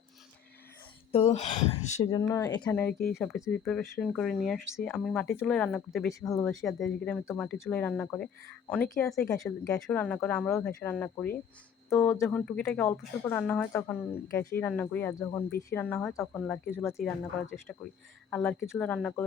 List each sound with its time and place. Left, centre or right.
1.1 s speech: left; by 6.1 s centre
6.2 s speech: centre
6.6 s speech: centre